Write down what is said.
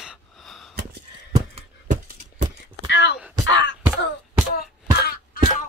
Ow! Ah, oh, oh, ah, ow.